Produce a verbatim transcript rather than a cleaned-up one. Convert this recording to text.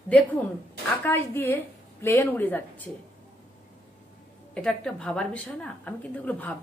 দেখুন, আকাশ দিয়ে প্লেন উড়ে যাচ্ছে। এটা একটা ভাবার বিষয় না? আমি কিন্তু এগুলো ভাবি।